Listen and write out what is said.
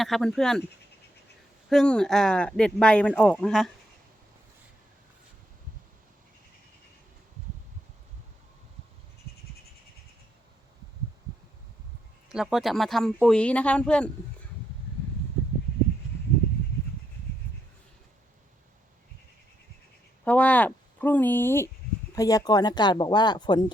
นะคะเพื่อนๆ เพิ่งเด็ดใบมันออกนะคะ เราก็จะมาทำปุ๋ยนะคะเพื่อนๆ เพราะว่าพรุ่งนี้พยากรณ์อากาศบอกว่าฝน